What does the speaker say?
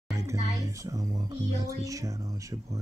Hi guys, and welcome back to the channel. It's your boy.